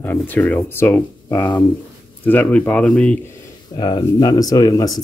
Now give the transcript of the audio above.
material. So does that really bother me? Not necessarily, unless